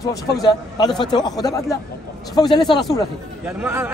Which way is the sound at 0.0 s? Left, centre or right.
Centre.